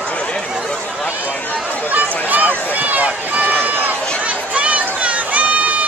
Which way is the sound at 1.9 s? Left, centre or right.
Right.